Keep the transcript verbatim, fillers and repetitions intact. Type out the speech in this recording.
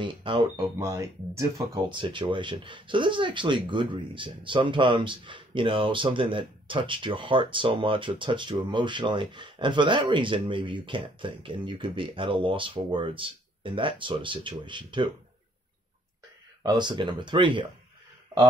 Me out of my difficult situation. So this is actually a good reason. Sometimes, you know, something that touched your heart so much or touched you emotionally, and for that reason, maybe you can't think, and you could be at a loss for words in that sort of situation too. All right, let's look at number three here.